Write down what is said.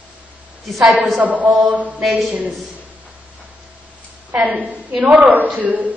Disciples of all nations. And in order to